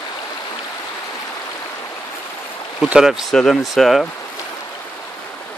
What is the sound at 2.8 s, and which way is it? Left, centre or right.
Speech, centre.